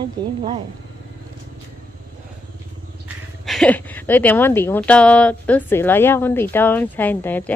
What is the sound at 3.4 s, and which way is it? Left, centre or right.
Speech, centre.